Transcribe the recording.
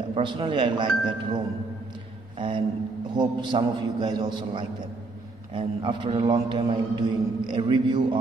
Personally, I like that ROM and hope some of you guys also like that. And after a long time, I'm doing a review.